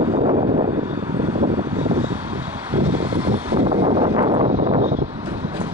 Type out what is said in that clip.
(no speech)